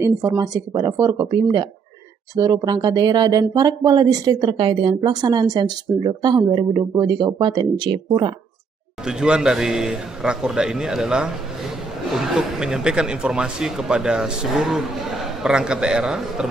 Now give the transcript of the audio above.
Informasi kepada Forkopimda, seluruh perangkat daerah dan para kepala distrik terkait dengan pelaksanaan sensus penduduk tahun 2020 di Kabupaten Jayapura. Tujuan dari Rakorda ini adalah untuk menyampaikan informasi kepada seluruh perangkat daerah,